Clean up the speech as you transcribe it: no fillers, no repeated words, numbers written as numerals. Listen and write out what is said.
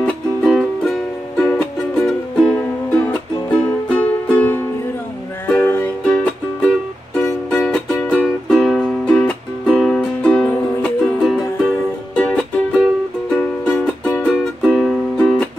You don't right. No, you don't right.